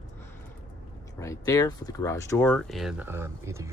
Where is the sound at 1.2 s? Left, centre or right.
Centre.